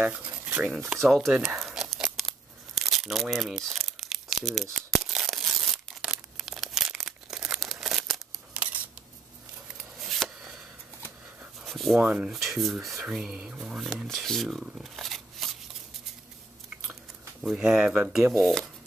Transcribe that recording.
Drayton's Exalted. No whammies. Let's do this. 1, 2, 3, 1 and 2. We have a Gible.